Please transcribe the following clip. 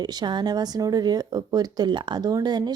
ഷാനവാസിനോടൊരു പൊരുത്തമില്ല. അതുകൊണ്ട് തന്നെ.